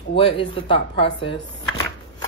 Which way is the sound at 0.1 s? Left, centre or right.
Left.